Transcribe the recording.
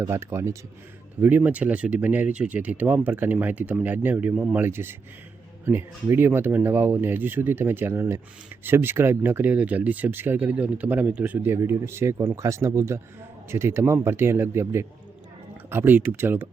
વાત કરવાની છે. તો વિડીયોમાં છેલ્લા સુધી બન્યા રહેજો, જેથી તમામ પ્રકારની માહિતી તમને આજના વિડીયોમાં મળી જશે. અને વિડીયોમાં તમે નવા હો અને હજી સુધી તમે ચેનલને સબસ્ક્રાઇબ ન કરી હોય તો જલ્દી સબસ્ક્રાઇબ કરી દો અને તમારા મિત્રો સુધી આ વિડીયોને શેર કરવાનું ખાસ ના ભૂલતા, જેથી તમામ ભરતીને લગતી અપડેટ આપણી યુટ્યુબ ચેનલ પર.